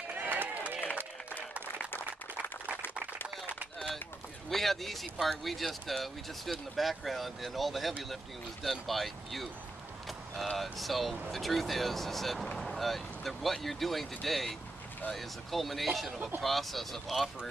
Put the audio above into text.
Well, we had the easy part. We just stood in the background, and all the heavy lifting was done by you. So the truth is that what you're doing today is a culmination of a process of offering.